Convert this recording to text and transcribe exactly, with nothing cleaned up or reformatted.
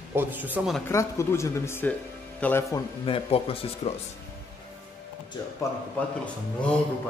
Ovde ću samo na kratko da uđem da mi se telefon ne pokosi skroz. Znači, parno kupatilo sa mnogo.